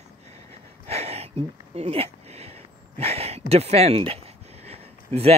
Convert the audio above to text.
defend that.